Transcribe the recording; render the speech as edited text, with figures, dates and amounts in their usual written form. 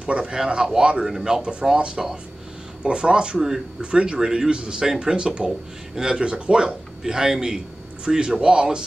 Put a pan of hot water in and melt the frost off. Well, a FrostFree refrigerator uses the same principle in that there's a coil behind the freezer wall.